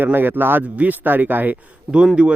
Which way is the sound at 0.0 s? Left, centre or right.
Right.